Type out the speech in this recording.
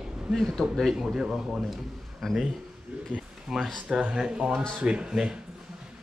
នេះបន្ទប់ដេកមួយទៀតបងប្អូននេះអានេះគេ master ហើយ en suite នេះ។